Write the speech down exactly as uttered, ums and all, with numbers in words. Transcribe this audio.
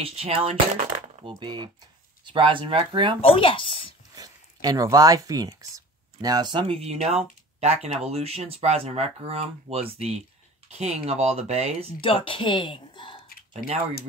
Challenger will be Spryzen Requiem. Oh, yes! And Revive Phoenix. Now, some of you know, back in Evolution, Spryzen Requiem was the king of all the bays. The king. But now we've